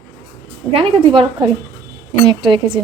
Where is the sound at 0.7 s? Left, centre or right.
Right.